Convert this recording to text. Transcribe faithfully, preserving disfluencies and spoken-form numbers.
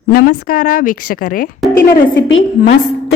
ನಮಸ್ಕಾರ ವೀಕ್ಷಕರೇ, ಇವತ್ತಿನ ರೆಸಿಪಿ ಮಸ್ತ್.